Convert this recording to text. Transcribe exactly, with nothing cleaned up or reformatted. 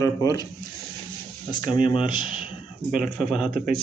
করার পর আজকে আমি আমার ব্যালট পেপার হাতে পেয়েছি।